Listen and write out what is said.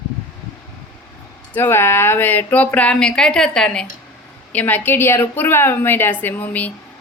જો આ હવે ટોપરા અમે કાઢ્યા હતા ને, એમાં કીડિયારું પૂરવા માંડ્યા છે મમ્મી.